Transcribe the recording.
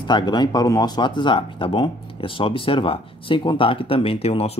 Instagram e para o nosso WhatsApp, tá bom? É só observar. Sem contar que também tem o nosso